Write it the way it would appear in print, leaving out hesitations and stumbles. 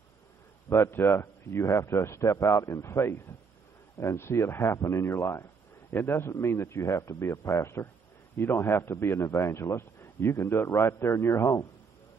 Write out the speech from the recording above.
But you have to step out in faith and see it happen in your life. It doesn't mean that you have to be a pastor. You don't have to be an evangelist. You can do it right there in your home.